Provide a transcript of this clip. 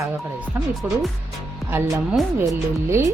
బాగా ఫ్రై చేస్తాం. ఇప్పుడు అల్లము, వెల్లుల్లి,